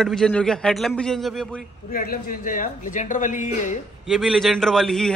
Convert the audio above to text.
भी चेंज हो गया, हेडलैम्प भी चेंज हो गया, पूरी हेडलैम्प चेंज है यार, लेजेंडर वाली ही है ये। ये भी लेजेंडर वाली ही।